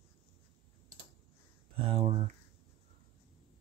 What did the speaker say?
Power.